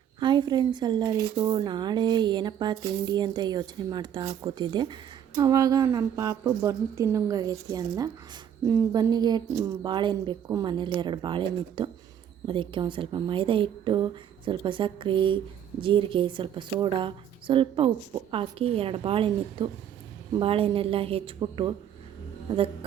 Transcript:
Hi friends, ಎಲ್ಲರಿಗೂ. ನಾಳೆ ಏನಪ್ಪ ತಿಂಡಿ ಅಂತ ಯೋಚನೆ ಮಾಡ್ತಾ ಕೂತಿದ್ದೆ. ಆವಾಗ ನಮ್ಮ ಪಾಪು ಬನ್ ತಿನ್ನೋಂಗಾಗೈತಿ ಅಂದ. ಬನ್ನಿಗೆ ಬಾಳೆಹಣ್ಣು ಬೇಕು. ಮನೇಲಿ ಎರಡು ಬಾಳೆಹಣ್ಣಿತ್ತು. ಅದಕ್ಕೆ ಒಂದು ಸ್ವಲ್ಪ ಮೈದಾ ಹಿಟ್ಟು, ಸ್ವಲ್ಪ ಸಕ್ಕರೆ, ಜೀರಿಗೆ, ಸ್ವಲ್ಪ ಸೋಡಾ, ಸ್ವಲ್ಪ ಉಪ್ಪು ಹಾಕಿ ಎರಡು ಬಾಳೆಹಣ್ಣಿತ್ತು. ಬಾಳೆಹಣ್ಣೆಲ್ಲ ಹೆಚ್ಚಿಬಿಟ್ಟು ಅದಕ್ಕೆ.